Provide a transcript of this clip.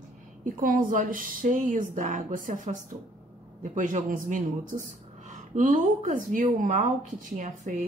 E com os olhos cheios d'água se afastou. Depois de alguns minutos, Lucas viu o mal que tinha feito.